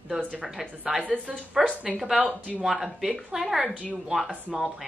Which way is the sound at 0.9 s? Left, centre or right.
Centre.